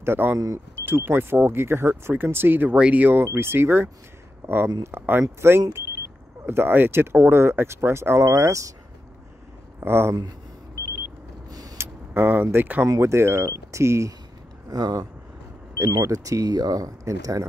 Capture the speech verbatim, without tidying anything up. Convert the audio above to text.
That on two point four gigahertz frequency, the radio receiver. Um, I think that I just order Express L R S. Um, uh, they come with the T, uh, Immortal T uh, antenna.